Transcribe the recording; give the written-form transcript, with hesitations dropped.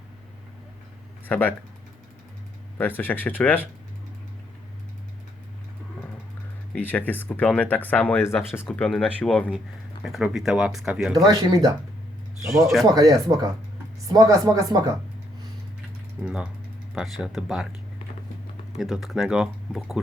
Sebek, powiedz coś, jak się czujesz? Widzicie, jak jest skupiony, tak samo jest zawsze skupiony na siłowni. Jak robi te łapska wielkie. Dawaj się mida. Albo Słyszycie? smoka, nie, smoka. Smoka, smoka, smoka. No, patrzcie na te barki. Nie dotknę go, bo kur...